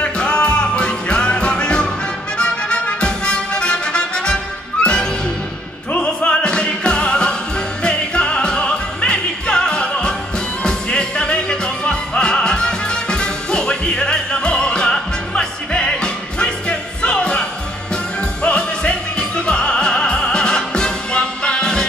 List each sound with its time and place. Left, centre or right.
0.0 s music: left